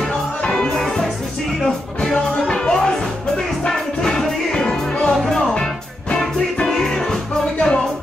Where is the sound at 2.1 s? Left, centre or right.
Centre.